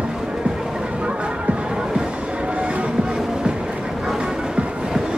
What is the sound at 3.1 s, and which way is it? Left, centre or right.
Music, centre.